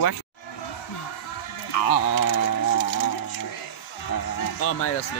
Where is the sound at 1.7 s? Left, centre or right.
Left.